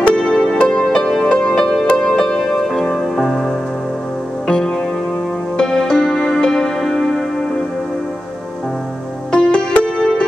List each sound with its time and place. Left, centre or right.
0.0 s music: centre
1.3 s music: left
1.6 s music: centre
3.2 s music: centre
4.5 s music: centre
9.3 s music: centre